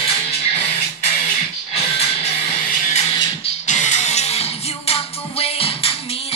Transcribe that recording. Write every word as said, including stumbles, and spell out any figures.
You walk away from me.